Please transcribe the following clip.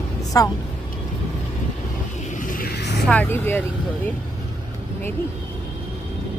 Sound sari bearing কৰি মেলি।